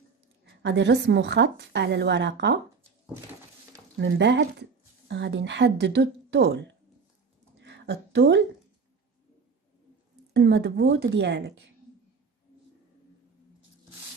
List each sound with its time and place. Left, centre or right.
0.6 s a woman's voice: right
4.0 s speech: right
7.5 s a sound: right
10.3 s a woman's voice: right